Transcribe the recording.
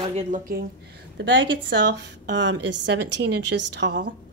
Rugged looking. The bag itself is 17 inches tall.